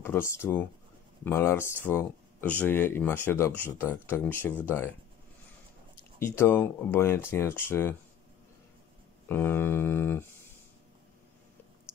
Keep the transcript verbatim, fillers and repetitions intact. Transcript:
Prostu malarstwo żyje i ma się dobrze, tak, tak mi się wydaje. I to obojętnie, czy yy,